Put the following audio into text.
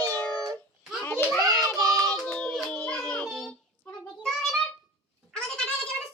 Happy birthday. তো এবার আমাদের কাটা হয়ে গেছে। এবার।